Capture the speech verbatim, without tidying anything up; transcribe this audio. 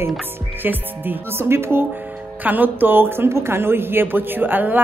Yesterday. Some people cannot talk, some people cannot hear, but you allow.